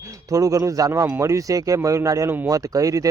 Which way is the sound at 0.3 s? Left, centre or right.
Right.